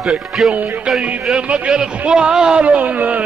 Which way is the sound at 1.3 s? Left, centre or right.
Centre.